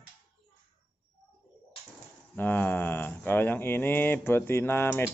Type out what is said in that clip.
Nah, kalau yang ini betina.